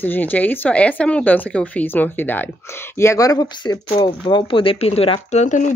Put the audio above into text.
Gente, é isso, essa é a mudança que eu fiz no orquidário. E agora eu vou poder pendurar planta no